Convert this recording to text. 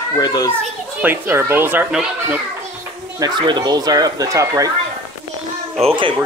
Where those plates or bowls are. Nope, nope. Next to where the bowls are up at the top right. Okay, we're